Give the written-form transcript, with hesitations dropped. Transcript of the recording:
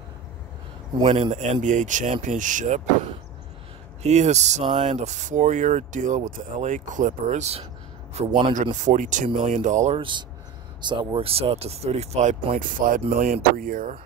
Winning the NBA championship. He has signed a 4-year deal with the LA Clippers for $142 million. So that works out to $35.5 million per year.